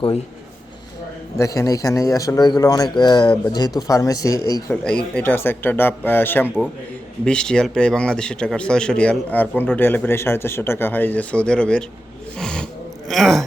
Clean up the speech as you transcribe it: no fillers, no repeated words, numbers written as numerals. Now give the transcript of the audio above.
কই দেখেন এইখানে আসলে এগুলো অনেক, যেহেতু ফার্মেসি, এটা আছে একটা ডাব শ্যাম্পু 20 রিয়াল, প্রায় বাংলাদেশের টাকার 600 রিয়াল, আর 15 রিয়ালে প্রায় 450 টাকা হয় যে সৌদি আরবের।